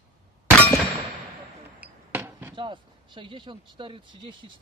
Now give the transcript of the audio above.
Czas 64,34.